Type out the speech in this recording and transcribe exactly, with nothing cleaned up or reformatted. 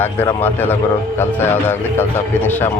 ಆಗದಿರೋ ಮಾತೆಲ್ಲ ಗುರು. ಕೆಲಸ ಯಾವುದಾಗ್ಲಿ ಕೆಲಸ ಫಿನಿಶ್.